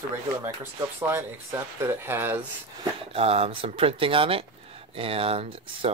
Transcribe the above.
A regular microscope slide, except that it has some printing on it, and so.